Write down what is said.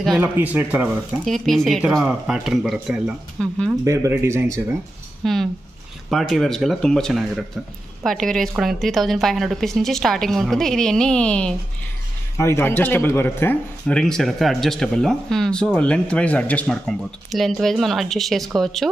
ಎಲ್ಲ piece rate ಥರ ಬರುತ್ತೆ. ಇದು piece. ನಿಮ್ಗೆ ಈ ಥರ ಪ್ಯಾಟರ್ನ್ ಬರುತ್ತೆ ಎಲ್ಲ. ಬೇರೆ ಬೇರೆ ಡಿಸೈನ್ಸ್ ಇದೆ. ಪಾರ್ಟಿ ವೇರ್ಸ್ಗೆಲ್ಲ ತುಂಬ ಚೆನ್ನಾಗಿರುತ್ತೆ. పార్టీ వేర్ వేసుకోవడానికి 3500 రూపీస్ నుంచి స్టార్టింగ్ ఉంటుంది. ఇది ఎన్ని? ಇದು ಅಡ್ಜಸ್ಟಬಲ್ ಬರುತ್ತೆ, ರಿಂಗ್ಸ್ ಇರುತ್ತೆ adjustable. So length wise adjust ಮಾಡ್ಕೊಬೋದು. లెంత్ వైజ్ మనం అడ్జస్ట్ చేసుకోవచ్చు.